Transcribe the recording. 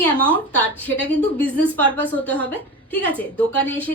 Amount তার সেটা কিন্তু বিজনেস পারপাস হতে হবে, ঠিক আছে? দোকানে এসে।